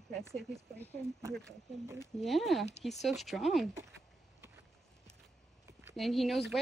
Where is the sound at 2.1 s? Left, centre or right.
Centre.